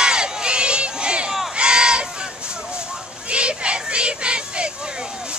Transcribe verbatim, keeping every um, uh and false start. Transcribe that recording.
F E N S E. Defense, defense, victory.